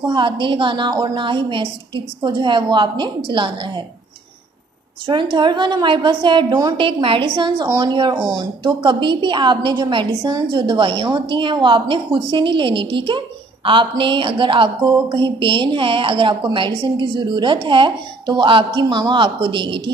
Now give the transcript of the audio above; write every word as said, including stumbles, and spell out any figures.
को हाथ नहीं लगाना और ना ही मैचस्टिक्स को जो है वो आपने जलाना है। Student, third one हमारे पास है, don't take medicine on your own। तो कभी भी आपने जो मेडिसिन, जो दवाइयाँ होती हैं, वो आपने खुद से नहीं लेनी, ठीक है। आपने अगर आपको कहीं पेन है, अगर आपको मेडिसिन की ज़रूरत है, तो वो आपकी मामा आपको देंगी, ठीक।